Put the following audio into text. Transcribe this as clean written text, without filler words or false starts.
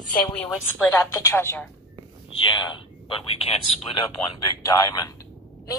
Say we would split up the treasure. Yeah, but we can't split up one big diamond.